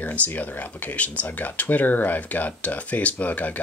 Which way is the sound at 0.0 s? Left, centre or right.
Left.